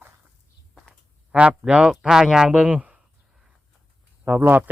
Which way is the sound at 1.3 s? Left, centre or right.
Centre.